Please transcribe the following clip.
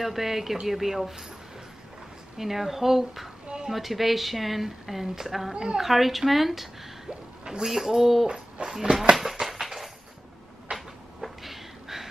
Little bit, give you a bit of, you know, hope, motivation and encouragement. We all, you know.